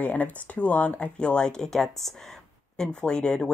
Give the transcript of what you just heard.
And if it's too long, I feel like it gets inflated.